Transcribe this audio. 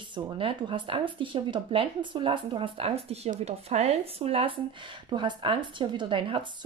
So, ne? Du hast Angst, dich hier wieder blenden zu lassen, du hast Angst, dich hier wieder fallen zu lassen, du hast Angst, hier wieder dein Herz zu